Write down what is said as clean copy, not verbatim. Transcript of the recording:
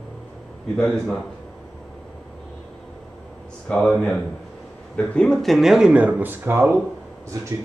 I dalje znate. Skala je nelinearna. Dakle, imate nelinearnu skalu za čitav